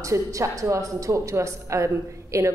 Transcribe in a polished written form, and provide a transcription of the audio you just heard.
To chat to us and talk to us in a